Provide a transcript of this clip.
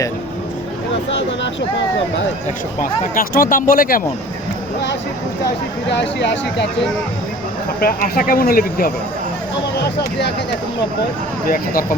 এটা চা দাম 105 দাম ভাই। 105 না? কাস্টমার দাম বলে কেমন? 80, 85, 82, 80 কাছে। আপনার আশা কেমন হলে বিক্রি হবে? আমার আশা 2-1 হাজার কম 90। 2-1 হাজার কম।